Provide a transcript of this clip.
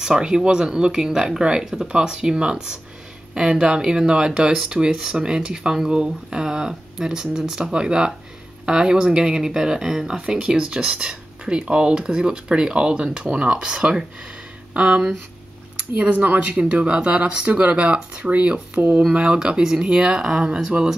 He wasn't looking that great for the past few months. And even though I dosed with some antifungal medicines and stuff like that, he wasn't getting any better, and I think he was just pretty old because he looked pretty old and torn up. So yeah, there's not much you can do about that. I've still got about 3 or 4 male guppies in here, as well as